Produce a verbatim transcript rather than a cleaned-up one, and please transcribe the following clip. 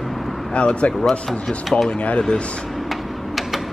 Ah, looks like rust is just falling out of this.